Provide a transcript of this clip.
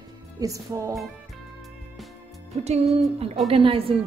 Is for putting and organizing.